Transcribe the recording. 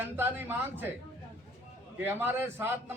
જનતાની માંગ છે કે અમારે 7.